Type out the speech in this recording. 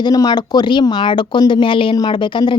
ಇದನ್ನು ಮಾಡ್ಕೊರಿ. ಮಾಡ್ಕೊಂಡ ಮ್ಯಾಲೆ ಏನು ಮಾಡ್ಬೇಕಂದ್ರೆ.